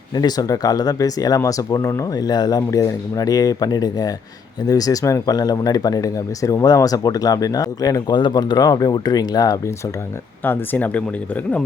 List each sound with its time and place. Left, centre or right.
0.1 s speech: left
2.6 s speech: left
8.1 s speech: left
10.4 s speech: left